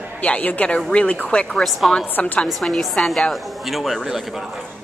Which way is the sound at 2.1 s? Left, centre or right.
Left.